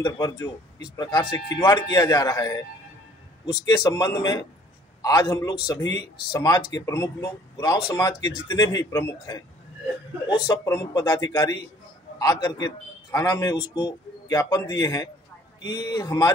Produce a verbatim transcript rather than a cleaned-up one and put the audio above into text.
पर जो इस प्रकार से खिलवाड़ किया जा रहा है, उसके संबंध में आज हम लोग सभी समाज के प्रमुख लोग, उरांव समाज के जितने भी प्रमुख हैं, वो सब प्रमुख पदाधिकारी आकर के थाना में उसको ज्ञापन दिए हैं कि हमारे।